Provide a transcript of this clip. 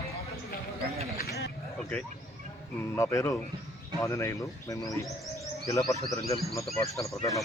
Okay, నా పేరు ఆంజనేయులు. మేము ఈ జిల్లా పరిషత్ రెంజల్ ఉన్నత పాఠశాల ప్రధాన.